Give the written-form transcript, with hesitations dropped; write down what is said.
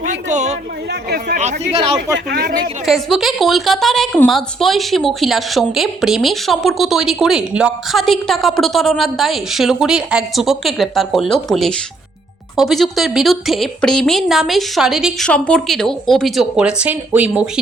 को आसीगढ़ outpost police ने ফেসবুকে কলকাতার এক মাঝবয়সী মহিলার সঙ্গে প্রেমের সম্পর্ক তৈরি করে লক্ষাধিক টাকা প্রতারণার দায়ে শিলিগুড়ির এক যুবককে গ্রেপ্তার করল পুলিশ। অভিযুক্তের বিরুদ্ধে প্রেমের নামে শারীরিক সম্পর্কেরও অভিযোগ করেছেন ওই মহিলা।